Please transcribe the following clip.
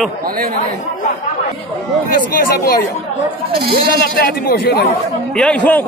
Valeu, neném. As coisas boas aí, ó. Lá na terra de Mogiana aí. E aí, João,